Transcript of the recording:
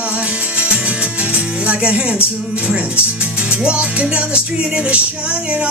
Like a handsome prince walking down the street in a shining.